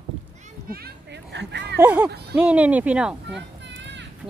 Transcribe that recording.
นี่นี่นี่พี่น้องนี่